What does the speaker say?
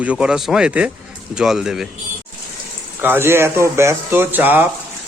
পুজো করার সময় এতে জল দেবে। কাজে এত ব্যস্ত চাপ।